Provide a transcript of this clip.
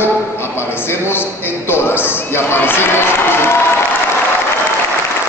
Aparecemos en todas y aparecemos bien.